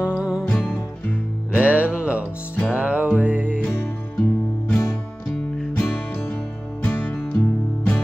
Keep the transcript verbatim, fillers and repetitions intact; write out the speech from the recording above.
That lost highway.